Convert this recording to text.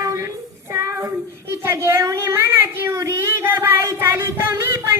सावली, इच्छा घेऊन मनाची उरी ग बाई, चाली तो मी.